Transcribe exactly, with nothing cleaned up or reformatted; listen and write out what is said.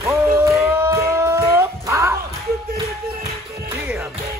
Oh, pop. Yeah.